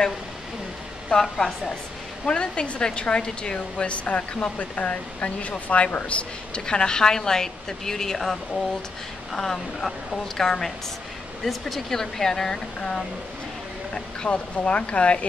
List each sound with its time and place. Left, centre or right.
1.1 s a woman's voice: centre
2.2 s speech: left
6.6 s a woman's voice: centre
13.9 s speech: left